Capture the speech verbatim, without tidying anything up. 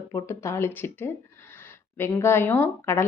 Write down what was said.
போட்டு தாளிச்சிட்டு வெங்காயம், கடலை.